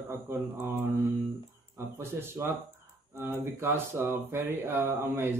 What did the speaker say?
Account on FaucetSwap because very amazing.